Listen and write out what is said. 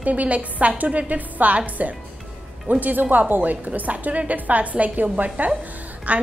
जितने भी like saturated fats हैं उन चीज़ों को आप अवॉइड करो। Saturated fats like your butter and